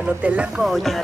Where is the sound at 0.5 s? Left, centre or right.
Centre.